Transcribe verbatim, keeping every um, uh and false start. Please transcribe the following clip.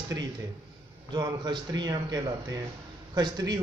थे, जो हम खश्तरी हैं हम कहलाते हैं। खश्तरी।